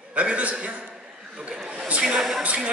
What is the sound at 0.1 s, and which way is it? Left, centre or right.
Speech, right.